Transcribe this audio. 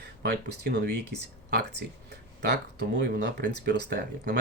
Мають постійно нові якісь акції. Так, тому і вона, в принципі, росте. Як на